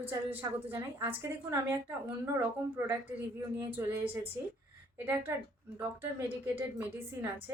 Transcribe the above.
চ্যানেলে স্বাগত জানাই। আজকে দেখুন আমি একটা অন্য রকম প্রোডাক্টের রিভিউ নিয়ে চলে এসেছি। এটা একটা doctor medicated medicine আছে।